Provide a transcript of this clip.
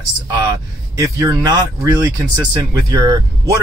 If you're not really consistent with your water